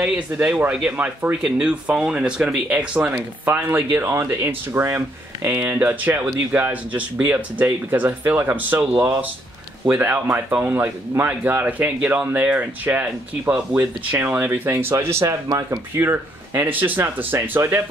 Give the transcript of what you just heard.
Is the day where I get my freaking new phone, and it's going to be excellent. I can finally get onto Instagram and chat with you guys and just be up to date, because I feel like I'm so lost without my phone. Like, my God, I can't get on there and chat and keep up with the channel and everything. So I just have my computer, and it's just not the same. So I definitely